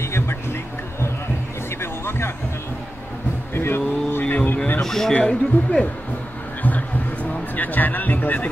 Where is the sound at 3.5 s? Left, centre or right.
Left.